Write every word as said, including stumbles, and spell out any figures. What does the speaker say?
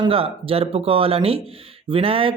జరుపుకోవాలని వినాయక.